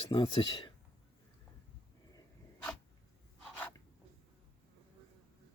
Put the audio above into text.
16.